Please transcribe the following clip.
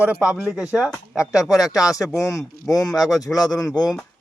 পরে পাবলিক এসে একটার পর একটা আসে, বোম বোম, একবার ঝোলা ধরুন বোম।